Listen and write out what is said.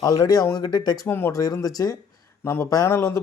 Already அவங்கக்கிட்ட Texmo motor இருந்துச்சு. நம்ம பேனல் வந்து.